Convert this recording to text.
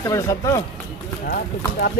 সব তো।